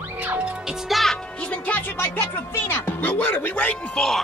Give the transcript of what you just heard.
It's Doc! He's been captured by Petrofina! Well, what are we waiting for?